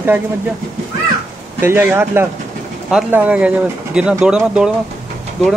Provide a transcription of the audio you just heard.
आगे मत जा, चल जाएगी। हाथ लगा, हाथ लगा क्या बस, गिरना, दौड़ मत, दौड़ मत, दौड़।